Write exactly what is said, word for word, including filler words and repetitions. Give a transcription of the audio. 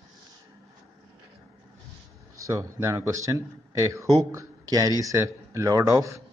So ഇതാണ് question. A hook carries a load of.